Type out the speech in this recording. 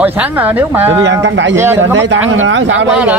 Hồi sáng nếu mà bây giờ tăng đại diện gia đình đây tăng nói sao đây?